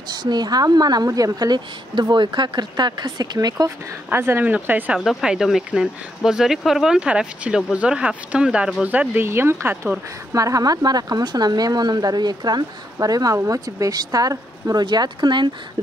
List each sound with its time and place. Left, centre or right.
0.1 s speech: right
2.0 s speech: right
4.1 s speech: right
4.9 s speech: centre; by 9.8 s right
10.3 s speech: right